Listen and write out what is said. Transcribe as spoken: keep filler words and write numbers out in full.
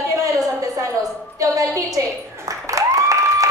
Tierra de los artesanos, Teocaltiche.